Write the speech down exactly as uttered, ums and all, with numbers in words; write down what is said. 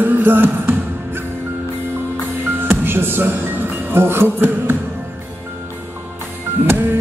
Dar, že jsem pochopil.